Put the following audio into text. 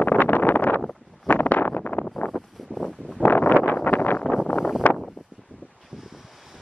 (no speech)